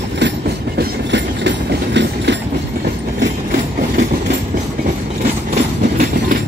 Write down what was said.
(no speech)